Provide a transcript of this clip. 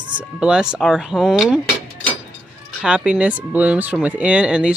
Bless our home. Happiness blooms from within. And these